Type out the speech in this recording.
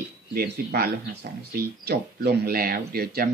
เหรียญ10 บาทโลหะ2สีจบลงแล้ว เดี๋ยวจะ